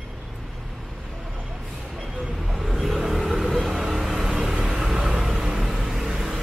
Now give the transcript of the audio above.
(no speech)